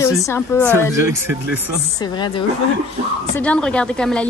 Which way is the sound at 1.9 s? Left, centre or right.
Centre.